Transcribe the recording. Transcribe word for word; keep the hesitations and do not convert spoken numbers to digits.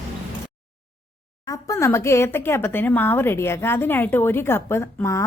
അപ്പം നമുക്ക് ഏത്തക്കാപ്പത്തിന് മാവ് റെഡിയാക്കാം. അതിനായിട്ട് ഒരു കപ്പ് മാവ്.